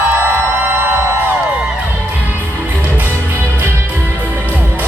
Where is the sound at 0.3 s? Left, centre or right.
Right.